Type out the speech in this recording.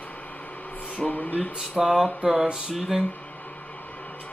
So we need start seeding.